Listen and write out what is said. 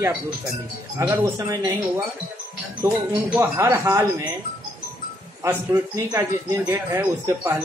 आप दूर कर लीजिए। अगर उस समय नहीं हुआ तो उनको हर हाल में स्क्रूटनी का जिस दिन डेट है उसके पहले।